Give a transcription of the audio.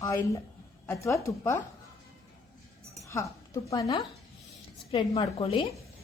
Oil ಅಥವಾ ತುಪ್ಪ, ತುಪ್ಪನ ಸ್ಪ್ರೆಡ್ ಮಾಡ್ಕೊಳ್ಳಿ.